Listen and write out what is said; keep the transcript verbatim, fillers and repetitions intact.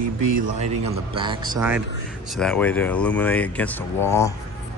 B lighting on the back side, so that way they illuminate against the wall.